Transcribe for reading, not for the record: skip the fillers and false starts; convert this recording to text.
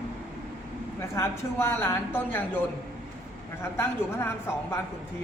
นะครับ ชื่อว่าร้านต้นยางยนต์ นะครับ ตั้งอยู่พระราม2บางขุนเที